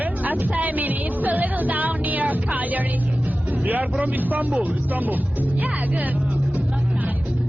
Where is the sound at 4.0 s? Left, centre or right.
Right.